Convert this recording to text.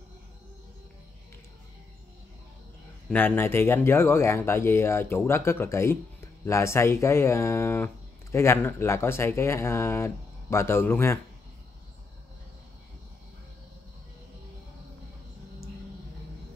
Nền này thì ranh giới rõ ràng, tại vì chủ đất rất là kỹ, là xây cái ranh là có xây cái bờ tường luôn ha.